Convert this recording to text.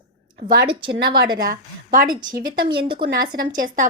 వాడు చిన్నవాడురా, వాడి జీవితం ఎందుకు నాశనం చేస్తావు?